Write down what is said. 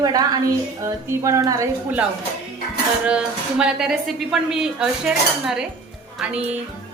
वडा आणि ती बनवणार आहे पुलाव. तर तुम्हाला त्या रेसिपी पण मी शेअर करणार आहे आणि.